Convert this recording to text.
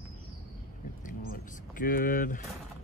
Everything looks good.